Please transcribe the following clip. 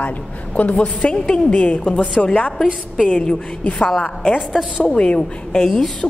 Quando você entender, quando você olhar para o espelho e falar, esta sou eu, é isso.